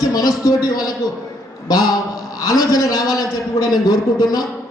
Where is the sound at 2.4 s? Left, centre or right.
Left.